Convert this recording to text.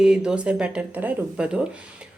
Dosa batter ಥರ ರುಬ್ಬೋದು.